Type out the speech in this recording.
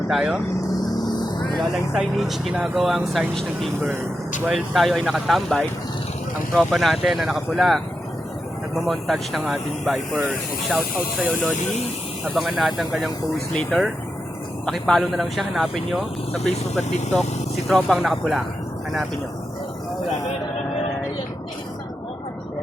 Tayo. Wala lang signage, ginagawa ang signage ng timber. While tayo ay nakatambike, ang tropa natin na nakapula, nagmamontage ng ating Viper. So shout out sa'yo, Lodi. Abangan natin ang kanyang post later. Pakipalo na lang siya, hanapin nyo. Sa Facebook at TikTok, si Tropang Nakapula. Hanapin nyo. Alright.